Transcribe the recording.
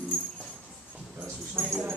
Pastor.